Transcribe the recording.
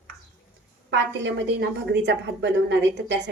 पातेल्यामध्ये ना भगरीचा भात बनवणार आहे, तर त्यासाठी.